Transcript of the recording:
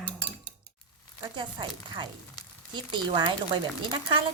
ก็จะใส่ไข่ ที่ตีไว้ลงไปแบบนี้นะคะแล้ว